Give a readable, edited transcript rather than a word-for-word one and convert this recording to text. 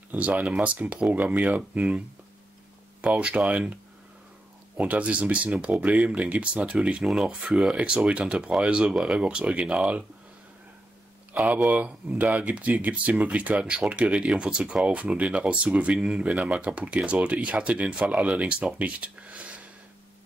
Seinem maskenprogrammierten Baustein. Und das ist ein bisschen ein Problem, den gibt es natürlich nur noch für exorbitante Preise bei Revox Original. Aber da gibt es die Möglichkeit, ein Schrottgerät irgendwo zu kaufen und den daraus zu gewinnen, wenn er mal kaputt gehen sollte. Ich hatte den Fall allerdings noch nicht.